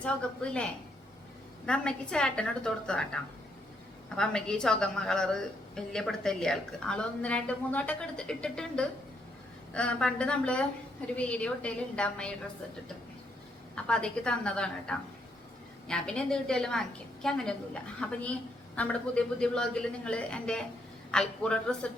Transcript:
ചുവപ്പില്ലേ, ഇത് അമ്മയ്ക്ക് ചേട്ടൻ എടുത്ത് കൊടുത്തതാട്ടാ. അപ്പൊ അമ്മയ്ക്ക് ഈ ചുവന്ന കളറ് വലിയ പിടുത്തല്ലേ ആൾക്ക്. ആള് 1 2 3 വട്ടമൊക്കെ എടുത്ത് ഇട്ടിട്ടുണ്ട്. പണ്ട് നമ്മള് ഒരു വീഡിയോ ഇട്ടേലുണ്ട് അമ്മ ഈ ഡ്രസ്സ് ഇട്ടിട്ട്. അപ്പൊ അതേക്ക് തന്നതാണ് കേട്ടോ. ഞാൻ പിന്നെ എന്ത് കിട്ടിയാലും വാങ്ങിക്കും, എനിക്ക് അങ്ങനെയൊന്നുമില്ല. അപ്പൊ ഇനി നമ്മുടെ പുതിയ പുതിയ വ്ളോഗിൽ നിങ്ങൾ എന്റെ അൽക്കൂറ ഡ്രസ്സ്.